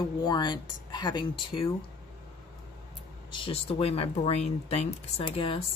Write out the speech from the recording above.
Warrant having two. It's just the way my brain thinks, I guess.